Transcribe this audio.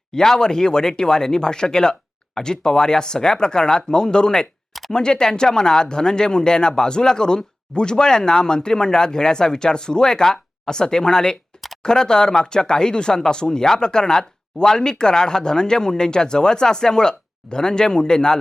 यावरही वडेट्टीवार यांनी भाष्य केलं. अजित पवार या सगळ्या प्रकरणात मौन धरून आहेत, म्हणजे त्यांच्या मनात धनंजय मुंडे यांना बाजूला करून भुजबळ यांना मंत्रिमंडळात घेण्याचा विचार सुरू आहे का, असं ते म्हणाले. खरं तर मागच्या काही दिवसांपासून या प्रकरणात वाल्मिक कराड हा धनंजय मुंडेंच्या जवळचा असल्यामुळं धनंजय मुंडेंना